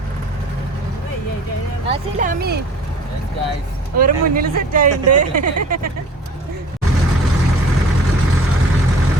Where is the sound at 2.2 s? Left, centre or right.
Right.